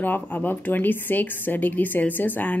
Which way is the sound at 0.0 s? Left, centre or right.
Left.